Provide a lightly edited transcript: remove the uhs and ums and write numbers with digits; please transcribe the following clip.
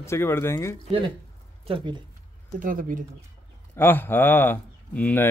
बच्चे के बढ़ जाएंगे। ये ले, चल पी ले, इतना तो पी ले। आहा नहीं।